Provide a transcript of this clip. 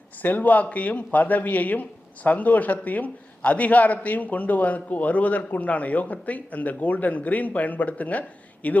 செல்வாக்கையும் பதவியையும் சந்தோஷத்தையும் அதிகாரத்தையும் கொண்டு வருவதற்குண்டான யோகத்தை அந்த கோல்டன் கிரீன் பயன்படுத்துங்க. இது.